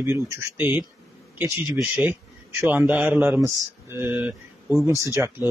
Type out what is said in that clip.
Bir uçuş değil. Geçici bir şey. Şu anda arılarımız uygun sıcaklığı.